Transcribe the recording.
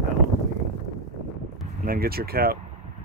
And then get your cap.